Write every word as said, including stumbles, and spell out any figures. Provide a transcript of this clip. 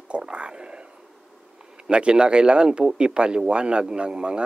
Quran na kinakailangan po ipaliwanag ng mga